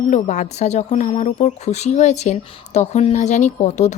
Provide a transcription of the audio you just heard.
বাদশা যখন আমার উপর খুশি হয়েছেন তখন না জানি কত।